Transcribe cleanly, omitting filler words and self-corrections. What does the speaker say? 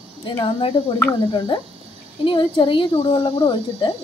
ഇത് നന്നായിട്ട് പൊടിഞ്ഞു വന്നിട്ടുണ്ട്. ഇനി ഒരു ചെറിയ ചൂടുവെള്ളം കൂടെ ഒഴിച്ചിട്ട്.